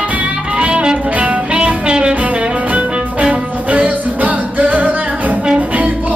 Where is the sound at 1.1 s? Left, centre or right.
Right.